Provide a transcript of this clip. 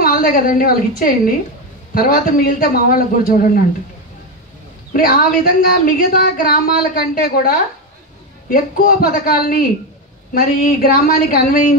వాళ్ళదే కదండి, వాళ్ళకి ఇచ్చేయండి, తర్వాత మిగిలితే మా వాళ్ళకి కూడా చూడండి అంటారు. మరి ఆ విధంగా మిగతా గ్రామాల కంటే కూడా ఎక్కువ పథకాలని మరి ఈ గ్రామానికి.